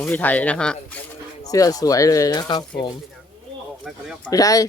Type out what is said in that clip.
พี่ไทยนะฮะ เสื้อสวยเลยนะครับผม พี่ไทย